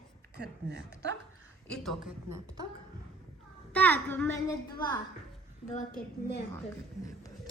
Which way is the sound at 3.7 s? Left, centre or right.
Centre.